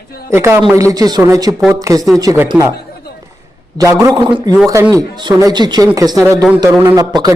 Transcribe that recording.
एका महिलेची सोन्याची पोत खेचण्याची घटना. जागरूक युवकांनी सोन्याची चेन खेचणाऱ्या दोन तरुणांना पकडले.